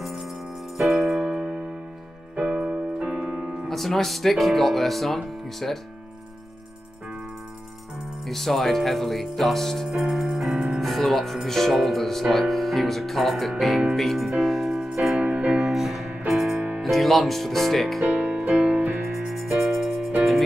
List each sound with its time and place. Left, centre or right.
0.0 s music: centre
1.2 s music: centre
2.3 s keyboard: centre
3.6 s speech: centre
8.3 s speech: centre
9.9 s music: centre
11.4 s speech: centre
15.2 s music: right
15.5 s music: centre
16.8 s speech: centre
18.0 s music: right
18.9 s music: right
19.1 s music: centre